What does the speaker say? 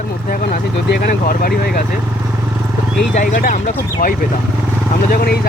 মধ্যে এখন আছি, যদি এখানে ঘর বাড়ি হয়ে গেছে, তো এই জায়গাটা আমরা খুব ভয় পেতাম। আমরা যখন এই